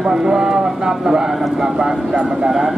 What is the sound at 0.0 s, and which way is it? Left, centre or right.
A man's voice, centre.